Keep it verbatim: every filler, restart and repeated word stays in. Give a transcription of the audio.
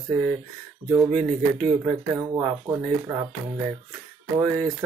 से जो भी निगेटिव इफेक्ट हैं वो आपको नहीं प्राप्त होंगे। तो इस।